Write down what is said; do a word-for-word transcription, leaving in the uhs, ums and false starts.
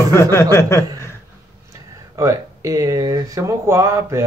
Vabbè, e siamo qua per.